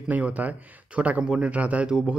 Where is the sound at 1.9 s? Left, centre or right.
Centre.